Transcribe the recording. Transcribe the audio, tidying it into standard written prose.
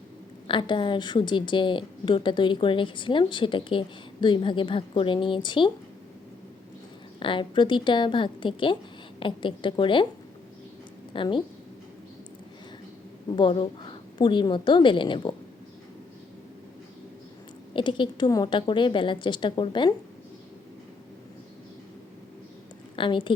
আটার সুজির যে ডোটা তৈরি করে রেখেছিলাম সেটাকে দুই ভাগে ভাগ করে নিয়েছি। আর প্রতিটা ভাগ থেকে একটা একটা করে আমি বড় পুরির মতো বেলে নেব। এটাকে একটু মোটা করে বেলার চেষ্টা করবেন। আমি ঠিক।